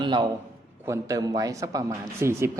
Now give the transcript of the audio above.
เราควรเติมไว้สักประมาณ 40